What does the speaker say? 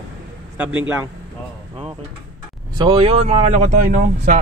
Stop link lang. Oo. Okay. So yun mga kalokotoy, no? Sa